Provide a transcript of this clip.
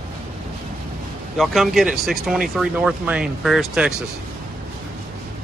Y'all come get it, 623 North Main, Paris, Texas.